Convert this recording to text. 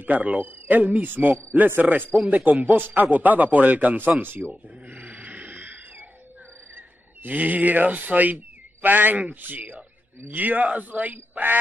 Carlo, él mismo les responde con voz agotada por el cansancio. Yo soy Pancho. Yo soy